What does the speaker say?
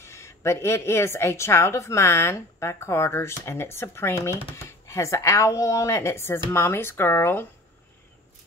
But it is A Child of Mine by Carter's, and it's a preemie. It has an owl on it, and it says Mommy's Girl.